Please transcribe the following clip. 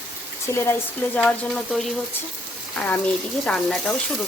ছেলেরা স্কুলে যাওয়ার জন্য তৈরি হচ্ছে, আর আমি এদিকে রান্নাটাও শুরু।